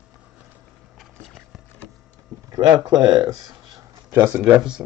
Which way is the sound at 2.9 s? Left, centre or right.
Right.